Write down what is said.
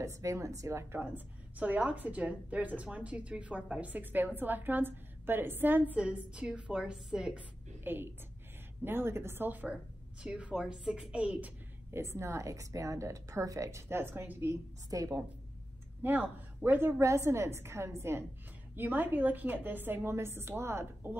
Its valence electrons. So the oxygen, there's its 1, 2, 3, 4, 5, 6 valence electrons, but it senses 2, 4, 6, 8. Now look at the sulfur, 2, 4, 6, 8. It's not expanded. Perfect. That's going to be stable. Now, where the resonance comes in, you might be looking at this saying, well, Mrs. Laub,